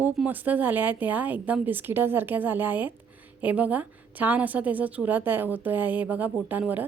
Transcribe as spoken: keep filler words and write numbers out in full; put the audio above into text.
खूप मस्त झाल्या आहेत या, एकदम बिस्किटासारख्या झाल्या आहेत. हे बघा, छान असा त्याचा चुरा तयार होतोय आहे. हे बघा बोटांवरच.